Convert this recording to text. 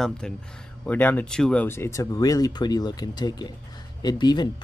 Something. We're down to 2 rows. It's a really pretty looking ticket. It'd be even